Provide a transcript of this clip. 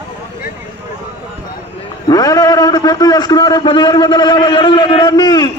ఏడవ రౌండ్ పూర్తి చేసుకున్నారు. 1750 అడుగుల దూరాన్ని.